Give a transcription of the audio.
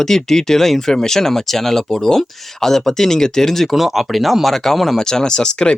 பற்றி டீட்டெயிலாக இன்ஃபர்மேஷன் நம்ம சேனலில் போடுவோம். அதை பற்றி நீங்கள் தெரிஞ்சுக்கணும் அப்படின்னா மறக்காமல் நம்ம சேனலை சப்ஸ்கிரைப்.